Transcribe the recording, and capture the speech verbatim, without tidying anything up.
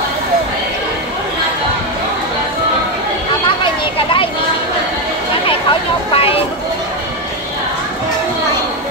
เอามาไปนี่ก็ได้นี่ ยังให้เขายกไป